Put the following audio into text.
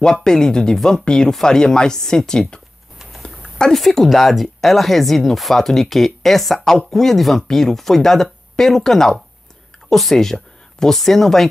O apelido de vampiro faria mais sentido. A dificuldade, ela reside no fato de que essa alcunha de vampiro foi dada pelo canal. Ou seja, você não vai